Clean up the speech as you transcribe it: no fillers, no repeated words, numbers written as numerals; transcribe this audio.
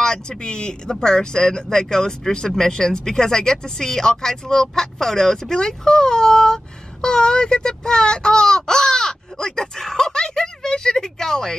Want to be the person that goes through submissions because I get to see all kinds of little pet photos and be like, oh, I get the pet, oh, ah! Like that's how I envision it going.